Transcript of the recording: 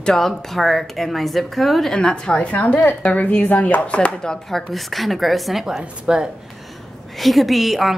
Dog park and my zip code, and that's how I found it. The reviews on Yelp said the dog park was kind of gross, and it was, but he could be on